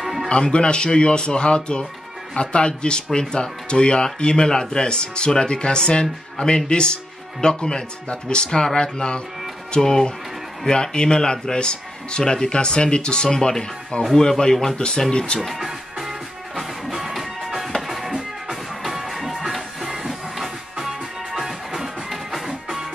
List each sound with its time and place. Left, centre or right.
0.0 s music: centre
0.3 s speech: left
9.8 s speech: centre
10.7 s speech: left
12.4 s speech: left
13.3 s speech: centre
13.9 s speech: left
14.5 s speech: centre
15.4 s music: centre